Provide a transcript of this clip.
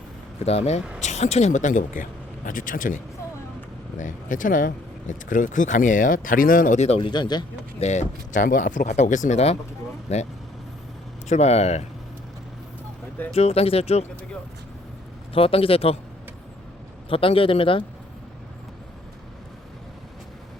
그 다음에 천천히 한번 당겨 볼게요. 아주 천천히. 무서워요. 네, 괜찮아요. 네, 그 감이에요. 다리는 어디다 올리죠, 이제? 네. 자, 한번 앞으로 갔다 오겠습니다. 네. 출발. 쭉 당기세요, 쭉. 더 당기세요, 더. 더 당겨야 됩니다.